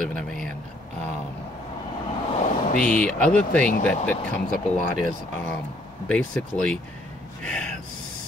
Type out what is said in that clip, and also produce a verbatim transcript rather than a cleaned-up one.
Live in a van. Um, the other thing that, that comes up a lot is um, basically.